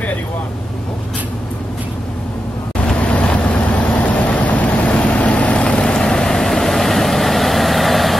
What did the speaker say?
Johan.